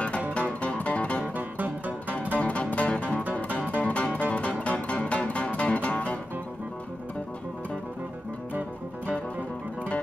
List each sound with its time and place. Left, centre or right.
0.3 s music: left
1.2 s music: right
2.3 s music: left